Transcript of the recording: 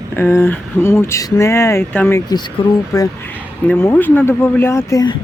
Мучне і там якісь крупи не можна додати.